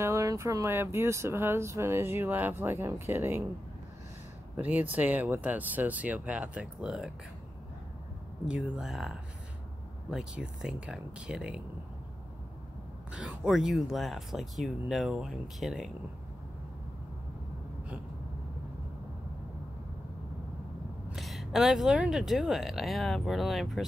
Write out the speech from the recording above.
I learned from my abusive husband is you laugh like I'm kidding. But he'd say it with that sociopathic look. You laugh like you think I'm kidding. Or you laugh like you know I'm kidding. And I've learned to do it. I have borderline personality.